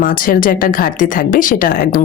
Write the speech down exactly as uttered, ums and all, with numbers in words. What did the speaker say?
মাছের যে একটা ঘাটতি থাকবে সেটা একদম।